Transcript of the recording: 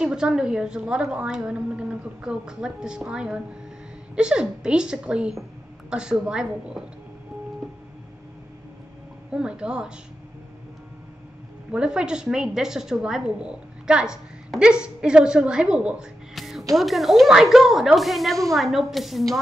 See what's under here. There's a lot of iron. I'm gonna go collect this iron. This is basically a survival world. Oh my gosh. What if I just made this a survival world? Guys, this is a survival world. We're gonna, oh my god! Okay, never mind. Nope, this is not.